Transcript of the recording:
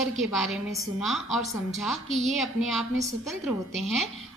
के बारे में सुना और समझा कि ये अपने आप में स्वतंत्र होते हैं।